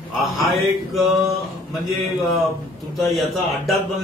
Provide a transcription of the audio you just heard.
हा एक म्हणजे तुमचा याचा अड्डाच बनला.